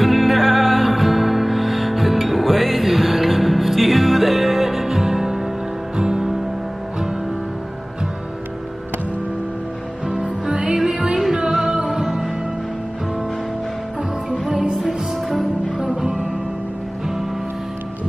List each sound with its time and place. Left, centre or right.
0.0 s music: centre
10.5 s music: right
11.3 s music: centre
14.6 s music: centre
14.9 s music: centre
15.8 s music: centre